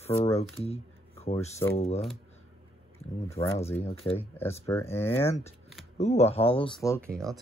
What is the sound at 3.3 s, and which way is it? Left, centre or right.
Speech, centre.